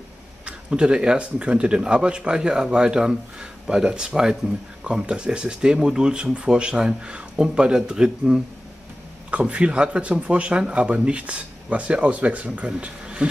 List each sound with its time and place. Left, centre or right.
0.5 s speech: centre